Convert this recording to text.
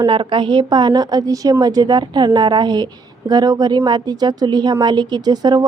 होणार का हे पाहणं अतिशय मजेदार ठरणार आहे. घरोघरी मातीच्या चुली ह्या मालिकेचे सर्व.